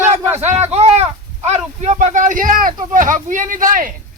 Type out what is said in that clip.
પાછા રાખો, આ રૂપિયો બગાડ છે તો હગુએ નહીં થાય.